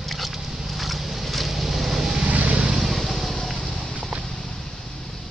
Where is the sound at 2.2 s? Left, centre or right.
Right.